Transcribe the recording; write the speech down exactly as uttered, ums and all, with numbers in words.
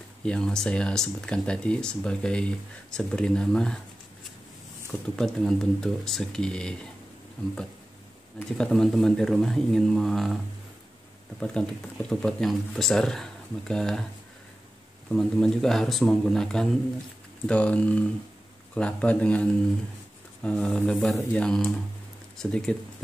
yang saya sebutkan tadi sebagai saya beri nama ketupat dengan bentuk segi empat. Nah, jika teman-teman di rumah ingin mendapatkan ketupat yang besar, maka teman-teman juga harus menggunakan daun kelapa dengan uh, lebar yang sedikit.